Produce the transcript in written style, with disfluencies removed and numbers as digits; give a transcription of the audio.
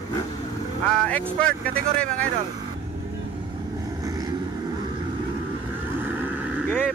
Expert category mga idol. Okay,